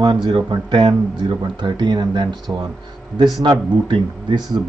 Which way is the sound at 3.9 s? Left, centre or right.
Right.